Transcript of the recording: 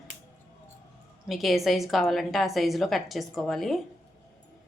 మీకు ఏ సైజు కావాలంటే ఆ సైజులో కట్ చేసుకోవాలి.